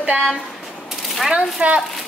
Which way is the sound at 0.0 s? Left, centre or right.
Right.